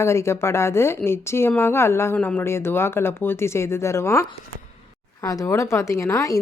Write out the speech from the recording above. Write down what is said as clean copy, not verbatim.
நிராகரிக்கப்படாது. நிச்சயமாக அல்லாஹ் நம்மளுடைய துவாக்களை பூர்த்தி செய்து தருவான். அதோடு பார்த்தீங்கன்னா.